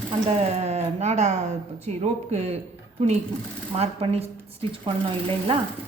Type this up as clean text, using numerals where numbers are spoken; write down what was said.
அந்த நாடா ரோப்புக்கு துணி மார்க் பண்ணி ஸ்டிச் பண்ணோம் இல்லைங்களா?